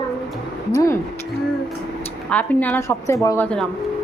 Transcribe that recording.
আপনি নানা সবথেকে বড় গাছের আম।